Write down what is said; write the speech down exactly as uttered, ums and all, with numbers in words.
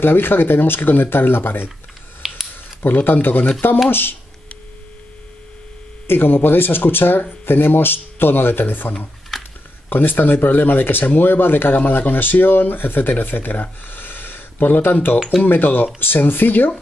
Clavija que tenemos que conectar en la pared. Por lo tanto, conectamos y, como podéis escuchar, tenemos tono de teléfono. Con esta no hay problema de que se mueva, de que haga mala conexión, etcétera, etcétera. Por lo tanto, un método sencillo.